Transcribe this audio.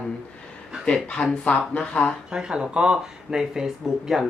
7,000 sub นะคะ ใช่ค่ะ แล้วก็ใน Facebook อย่า